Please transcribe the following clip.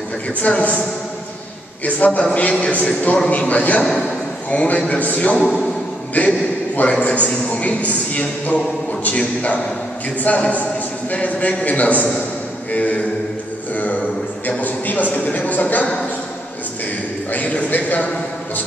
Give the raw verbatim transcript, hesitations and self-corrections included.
Quetzales. Está también el sector Nimayá con una inversión de cuarenta y cinco mil ciento ochenta quetzales. Y si ustedes ven en las eh, eh, diapositivas que tenemos acá, este, ahí refleja los